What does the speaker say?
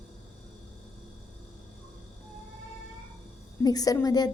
मिक्सरमध्ये.